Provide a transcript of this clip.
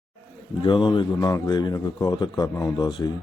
جدوں وی گرو نانک دیو جی نے کوئی کوتک کرنا ہوندا سی۔